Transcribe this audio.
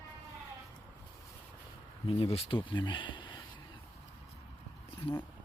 Мені доступними. Ну,